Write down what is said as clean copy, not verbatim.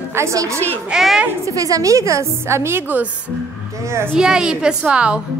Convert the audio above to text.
A gente... É, você fez amigas? Amigos? Quem é? E aí, pessoal?